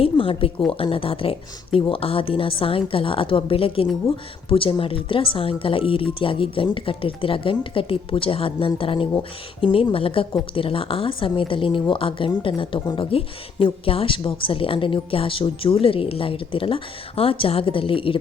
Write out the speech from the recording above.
ಏನು ಮಾಡಬೇಕು ಅನ್ನೋದಾದರೆ, ನೀವು ಆ ದಿನ ಸಾಯಂಕಾಲ ಅಥವಾ ಬೆಳಗ್ಗೆ ನೀವು ಪೂಜೆ ಮಾಡಿರ್ತೀರ, ಸಾಯಂಕಾಲ ಈ ರೀತಿಯಾಗಿ ಗಂಟು ಕಟ್ಟಿರ್ತೀರ. ಗಂಟು ಕಟ್ಟಿ ಪೂಜೆ ಆದ ನಂತರ ನೀವು ಇನ್ನೇನು ಮಲಗಕ್ಕೆ ಹೋಗ್ತೀರಲ್ಲ, ಆ ಸಮಯದಲ್ಲಿ ನೀವು ಆ ಗಂಟನ್ನು ತೊಗೊಂಡೋಗಿ ನೀವು ಕ್ಯಾಶ್ ಬಾಕ್ಸಲ್ಲಿ, ಅಂದರೆ ನೀವು ಕ್ಯಾಶು ಜ್ಯುವೆಲರಿ ಎಲ್ಲ ಇಡ್ತೀರಲ್ಲ, ಆ ಜಾಗದಲ್ಲಿ.